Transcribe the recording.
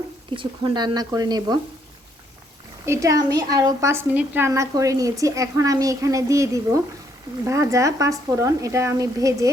কিছুক্ষণ রান্না করে নেব। এটা আমি আরও 5 মিনিট রান্না করে নিয়েছি। এখন আমি এখানে দিয়ে দিব ভাজা পাঁচফোড়ন। এটা আমি ভেজে।